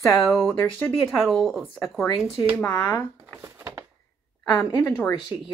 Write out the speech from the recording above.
So there should be a total, according to my inventory sheet here.